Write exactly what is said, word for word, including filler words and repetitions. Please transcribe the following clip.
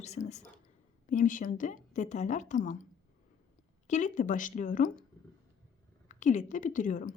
Benim şimdi detaylar tamam. Kilitle başlıyorum. Kilitle bitiriyorum.